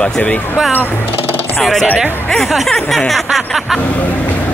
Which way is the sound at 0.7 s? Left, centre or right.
Left.